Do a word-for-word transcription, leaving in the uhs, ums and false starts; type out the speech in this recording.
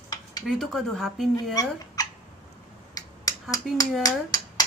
Ritu కదు, happy new year, happy new year.